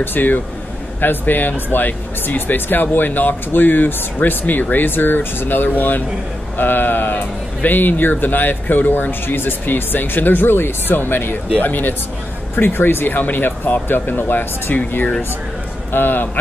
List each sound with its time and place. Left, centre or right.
0.0 s a man's voice: left